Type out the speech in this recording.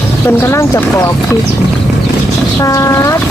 เพิ่นกำลังจะปอกพริก ป๊าด